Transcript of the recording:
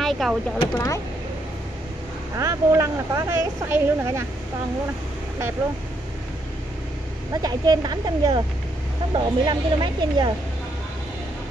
Hai cầu trợ lực lái. Đó, vô lăng là có cái xoay luôn nè cả nhà, còn luôn nè, đẹp luôn. Nó chạy trên 800 giờ, tốc độ 15 km/h.